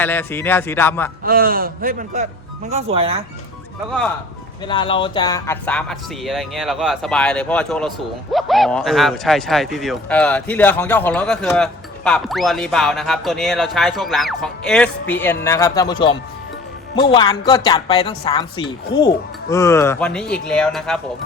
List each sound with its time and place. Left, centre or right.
0.0 s speech: centre
1.2 s a man's voice: right
4.6 s speech: centre